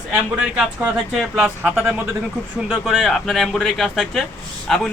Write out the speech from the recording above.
Embroidery কাজ করা থাকছে, প্লাস হাতাটার মধ্যে দেখুন খুব সুন্দর করে আপনার এমব্রয়ডারি কাজ থাকছে এবং।